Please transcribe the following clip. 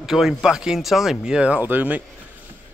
Going back in time. Yeah, that'll do me.